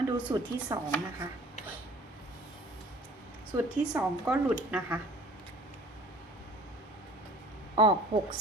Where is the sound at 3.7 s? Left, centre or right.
Centre.